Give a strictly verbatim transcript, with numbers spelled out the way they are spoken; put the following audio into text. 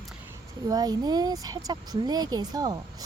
이 아이는 살짝 블랙에서.